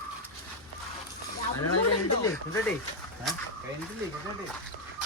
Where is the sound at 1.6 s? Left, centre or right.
Left.